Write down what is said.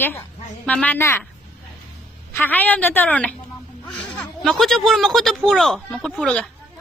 ꯃꯃꯥꯅ ꯍꯥꯏ ꯑꯝꯇ ꯇꯧꯔꯣꯅꯦ꯫ ꯃꯈꯨꯠꯁꯨ ꯐꯨꯔꯣ, ꯃꯈꯨꯠꯇꯣ ꯐꯨꯔꯣ, ꯃꯈꯨꯠ ꯐꯨꯔꯒ꯫